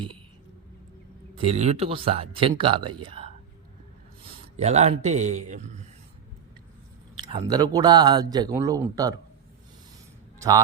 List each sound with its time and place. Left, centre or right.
1.4 s a man's voice: right
7.3 s speech: centre